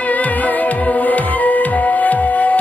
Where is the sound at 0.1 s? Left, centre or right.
Left.